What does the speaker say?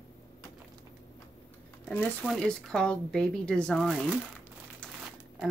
And this one is called Baby Design. And